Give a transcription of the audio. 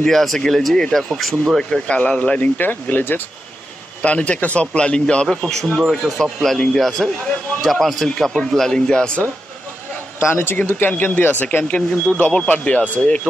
দেওয়া আছে গ্লেজি, এটা খুব সুন্দর একটা কালার লাইনিংটা গ্লেজের। তার নিচে একটা সফট লাইনিং দেওয়া হবে, খুব সুন্দর একটা সফট লাইনিং দেওয়া আছে, জাপান সিল্ক কাপড় লাইনিং দেওয়া আছে। তার নিচে কিন্তু can can দেওয়া আছে, can can কিন্তু ডবল পার্ট দেওয়া আছে, একটা।